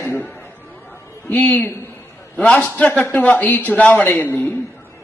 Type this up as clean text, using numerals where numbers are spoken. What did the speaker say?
ಈ ರಾಷ್ಟ್ರ ಕಟ್ಟುವ ಈ ಚುನಾವಣೆಯಲ್ಲಿ.